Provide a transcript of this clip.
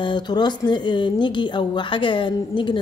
تراث نيجي أو حاجة نيجي.